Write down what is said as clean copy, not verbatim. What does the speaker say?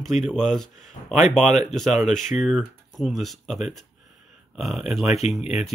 Complete it was. I bought it just out of the sheer coolness of it and liking